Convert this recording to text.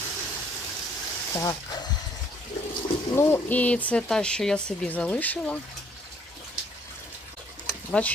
Так. Ну, і це та, що я собі залишила. Бачите?